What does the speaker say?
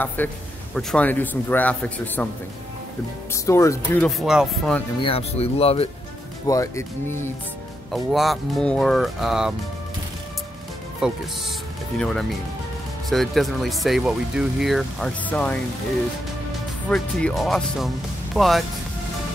We're trying to do some graphics or something. The store is beautiful out front and we absolutely love it, but it needs a lot more focus, if you know what I mean. So it doesn't really say what we do here. Our sign is pretty awesome, but